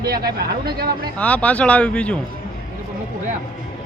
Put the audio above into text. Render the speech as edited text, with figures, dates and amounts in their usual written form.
બે કાંઈ સારું નહીં કહેવાય આપણે. હા, પાછળ આવ્યું બીજું. એ તો મૂકું છે.